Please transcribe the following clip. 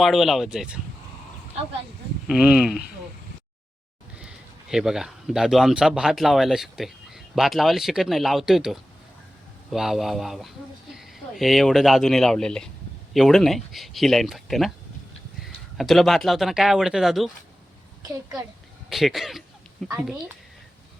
आडवं लावत जायचं. हे बघा, दादू आमचा भात लावायला शिकतोय. भात लावायला शिकत नाही, लावतोय तो. वा वा वा वा. हे एवढं दादूने लावलेलं आहे. एवढं नाही, ही लाईन फक्त ना. आणि तुला भात लावताना काय आवडतं दादू? खेकड. खेकड. आणि.